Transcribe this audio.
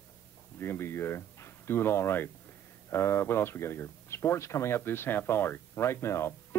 You're going to be doing all right. What else we got here? Sports coming up this half hour. Right now.